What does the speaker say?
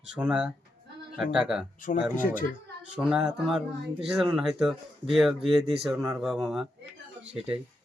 সোনা আর টাকা। আর সোনা কিসের মোবাইল। ছিল? সোনা তোমার বেশি ছিল না, হয়তো বিয়ে বিয়ে দিয়েছে ওনার বাবা মা, সেটাই।